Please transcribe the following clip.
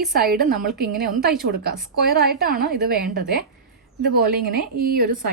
ഈ സൈഡ് നമ്മൾക്ക് ഇങ്ങനെ ഒന്ന് തയ്ച്ചു കൊടുക്കാം. സ്ക്വയർ ആയിട്ടാണ് ഇത് വേണ്ടത്. ഇതുപോലെ ഇങ്ങനെ ഈ ഒരു